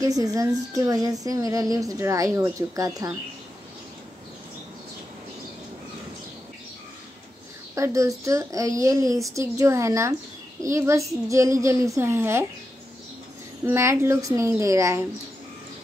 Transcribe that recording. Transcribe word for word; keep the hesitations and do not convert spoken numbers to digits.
के सीजन्स की वजह से मेरा लिप्स ड्राई हो चुका था। पर दोस्तों ये लिपस्टिक जो है ना, ये बस जेली जेली से है, मैट लुक्स नहीं दे रहा है।